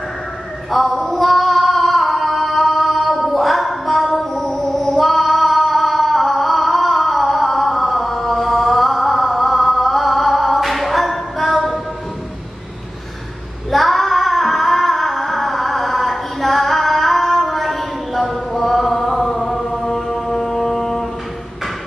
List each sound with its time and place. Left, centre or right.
0.9 s female singing: left
1.2 s female singing: centre
2.1 s a sound: centre
3.3 s music: centre
4.2 s music: centre
4.5 s child singing: left
4.9 s female singing: centre
7.3 s chant: centre
10.3 s music: centre
13.7 s female singing: centre
18.7 s chant: centre
20.1 s a sound: centre